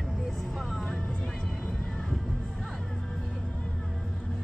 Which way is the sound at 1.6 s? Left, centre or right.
Left.